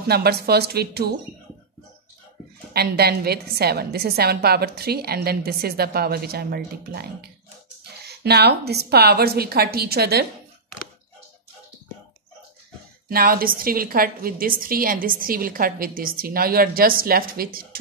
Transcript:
Numbers first with 2 and then with 7. This is 7 power 3 and then this is the power which I am multiplying. Now these powers will cut each other. Now this 3 will cut with this 3 and this 3 will cut with this 3. Now you are just left with 2.